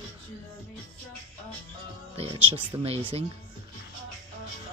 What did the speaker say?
They are just amazing.